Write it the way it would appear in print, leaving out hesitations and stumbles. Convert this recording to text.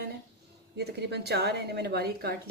मैंने ये तकरीबन 4 है, इन्हें मैंने बारीक काट।